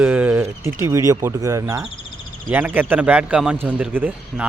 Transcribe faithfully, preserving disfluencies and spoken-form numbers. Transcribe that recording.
திட்டி வீடியோ போட்டுக்கிறாருன்னா எனக்கு எத்தனை பேட் காமெண்ட்ஸ் வந்திருக்குது. நான்.